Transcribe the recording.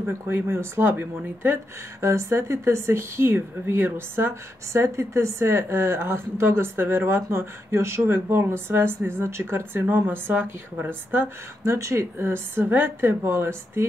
Koji imaju slab imunitet. Setite se HIV virusa, setite se, a toga ste verovatno još uvek bolno svesni, znači karcinoma svakih vrsta. Znači, sve te bolesti.